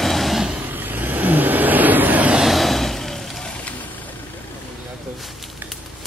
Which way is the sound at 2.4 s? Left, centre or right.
Centre.